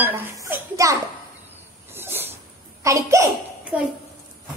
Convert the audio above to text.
Start. കടിക്കേ.